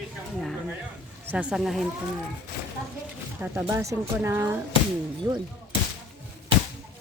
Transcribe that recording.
Yan. Sasangahin ko na. Tatabasin ko na. Yun.